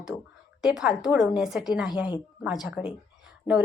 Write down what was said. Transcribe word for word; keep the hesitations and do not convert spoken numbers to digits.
ते फालतू उडवण्यासाठी नाही आहेत माझ्याकडे. नवऱ्या.